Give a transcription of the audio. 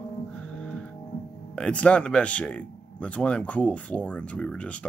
It's not in the best shape, but it's one of them cool florins we were just